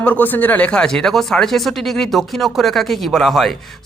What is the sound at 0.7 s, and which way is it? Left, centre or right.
Speech, centre.